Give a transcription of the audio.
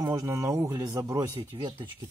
Можно на угли забросить веточки.